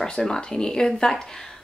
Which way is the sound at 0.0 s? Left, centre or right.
Centre.